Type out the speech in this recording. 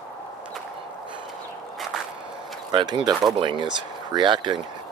But I think the bubbling is reacting.